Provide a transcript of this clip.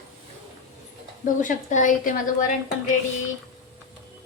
बघू शकता, इथे माझं वरण पण रेडी.